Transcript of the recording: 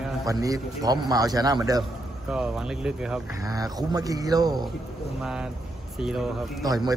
วันนี้พร้อมมาเอาชนะเหมือนเดิม ก็หวังลึกๆเลยครับ คุมมากี่กิโล มา4 โลครับ ต่อยมวย